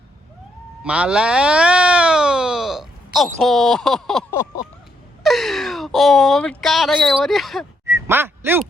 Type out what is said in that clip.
มาแล้ว โอ้โห โอ้มันกล้าได้ไงวะเนี่ย มา เร็ว